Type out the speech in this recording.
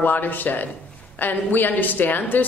Watershed. And we understand there's